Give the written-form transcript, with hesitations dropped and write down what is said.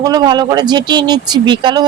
ভালো করে ঝেঁটিয়ে নিচ্ছি। বিকালও।